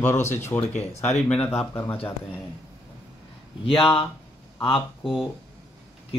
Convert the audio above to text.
भरोसे छोड़ के सारी मेहनत आप करना चाहते हैं, या आपको।